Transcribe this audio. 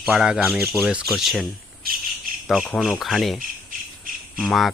পাড়া গ্রামে প্রবেশ করছেন, তখন ওখানে মা।